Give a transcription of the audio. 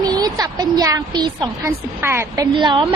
นี้จะเป็นยางปี 2018 เป็นล้อ